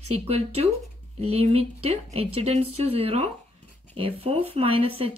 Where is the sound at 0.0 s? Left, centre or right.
Right.